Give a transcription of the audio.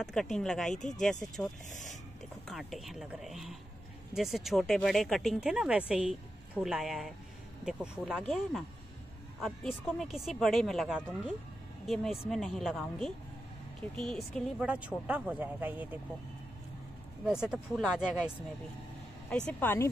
Cutting लगाई थी, जैसे देखो कांटे हैं लग रहे हैं, जैसे छोटे बड़े कटिंग थे ना वैसे ही फूल आया है। देखो फूल आ गया है ना। अब इसको मैं किसी बड़े में लगा दूंगी, ये मैं इसमें नहीं लगाऊंगी क्योंकि इसके लिए बड़ा छोटा हो जाएगा। ये देखो वैसे तो फूल आ जाएगा इसमें भी। ऐसे पानी।